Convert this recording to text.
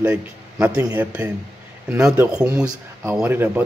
Like nothing happened. And now the Kgomus are worried about.